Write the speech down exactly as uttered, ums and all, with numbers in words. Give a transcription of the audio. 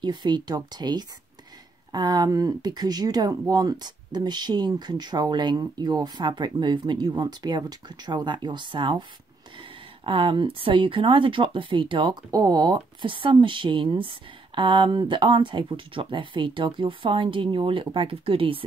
your feed dog teeth, um, because you don't want the machine controlling your fabric movement. You want to be able to control that yourself. Um, so you can either drop the feed dog, or for some machines um, that aren't able to drop their feed dog, you'll find in your little bag of goodies.